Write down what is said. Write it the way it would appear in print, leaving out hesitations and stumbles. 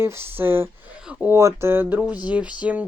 І все. От, друзі, всім.